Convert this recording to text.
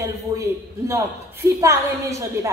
l voye. Non, fi pa renmen jan de bagay.